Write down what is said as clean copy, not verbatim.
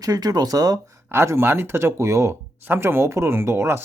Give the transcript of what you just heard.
7주로서 아주 많이 터졌고요. 3.5% 정도 올랐습니다.